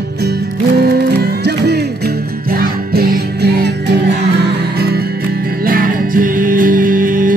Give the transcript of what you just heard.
Oh, jumping, jumping in the line. Let.